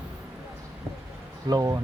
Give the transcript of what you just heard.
โล